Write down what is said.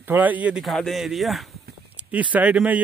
थोड़ा ये दिखा दें एरिया, इस साइड में।